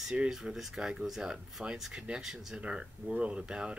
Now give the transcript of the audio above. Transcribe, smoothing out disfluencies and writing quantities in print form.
Series where this guy goes out and finds connections in our world about